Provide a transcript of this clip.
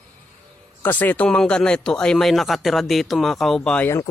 Kasi itong mangga na ito ay may nakatira dito, mga kababayan.